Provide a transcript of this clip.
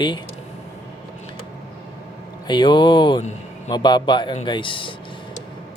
Ayun, mababa yan guys.